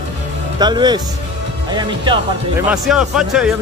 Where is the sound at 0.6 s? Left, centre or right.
Centre.